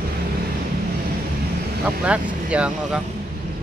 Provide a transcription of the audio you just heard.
Lóc lát xanh vàng rồi con.